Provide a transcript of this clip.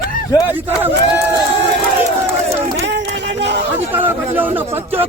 అధికార పార్టీలో ఉన్న ప్రతి.